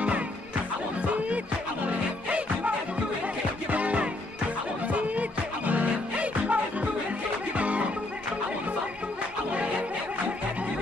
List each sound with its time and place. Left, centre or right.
1.0 s music: right
3.7 s music: right
9.5 s music: right